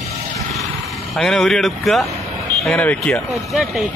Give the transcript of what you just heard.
അങ്ങനെ ഊരിയെടുക്കുക, അങ്ങനെ വെക്കുക.